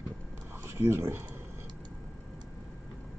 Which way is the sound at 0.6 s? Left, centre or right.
Right.